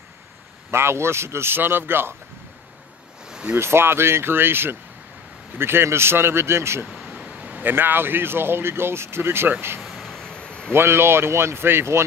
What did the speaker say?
By worship the Son of God. He was Father in creation. He became the Son of redemption. And now he's the Holy Ghost to the church. One Lord, one faith, one